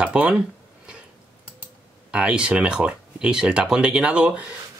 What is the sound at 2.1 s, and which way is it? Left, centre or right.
Speech, centre.